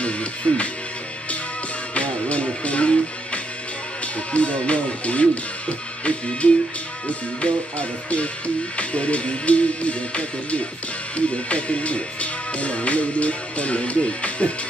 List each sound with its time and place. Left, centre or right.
0.0 s music: left
2.0 s music: left
4.0 s speech: left